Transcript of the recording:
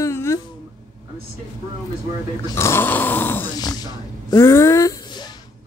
An escape room is where they pretend friends inside.